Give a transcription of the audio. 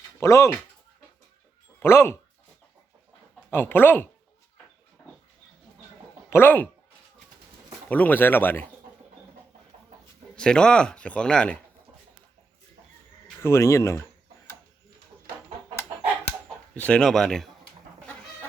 พ่อลุง พ่อลุง เอ้า พ่อลุง พ่อลุง พ่อลุงไปไสละบาดนี้ ไสน้อ เจ้าของนานี่ คือบ่ได้ยินเนาะ อยู่ไสน้อบาดนี้